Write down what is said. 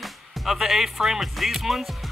Of the A-frame are these ones.